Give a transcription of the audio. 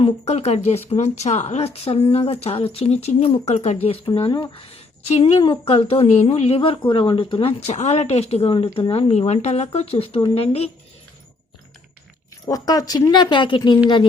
ముక్కలు కట్ చేసుకున్నాను. చాలా సన్నగా చాలా చిన్ని చిన్ని ముక్కలు కట్ చేసుకున్నాను. చిన్ని ముక్కలతో నేను లివర్ కూర వండుతున్నాను. చాలా టేస్టీగా వండుతున్నాను. మీ వంటలకు చూస్తూ ఉండండి. ఒక చిన్న ప్యాకెట్ నిండా.